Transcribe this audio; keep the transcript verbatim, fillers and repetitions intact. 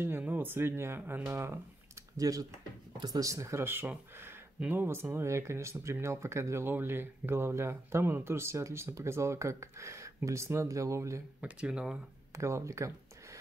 Но вот средняя она держит достаточно хорошо. Но в основном я, конечно, применял пока для ловли головля. Там она тоже себя отлично показала как блесна для ловли активного голавлика.